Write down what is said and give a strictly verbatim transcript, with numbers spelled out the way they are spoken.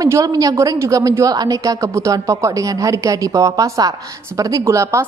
Menjual minyak goreng juga menjual aneka kebutuhan pokok dengan harga di bawah pasar, seperti gula pasir.